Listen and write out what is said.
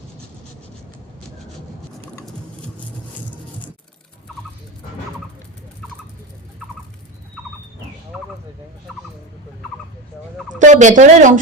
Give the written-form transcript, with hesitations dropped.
তো ভেতরের অংশ।